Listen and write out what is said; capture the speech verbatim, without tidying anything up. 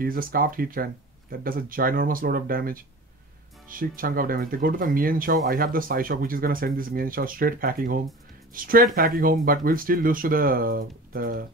He's a Scarfed Heatran. That does a ginormous load of damage. Chic chunk of damage. They go to the Mienshao. I have the Psyshock, which is gonna send this Mienshao straight packing home. Straight packing home, but we'll still lose to the the.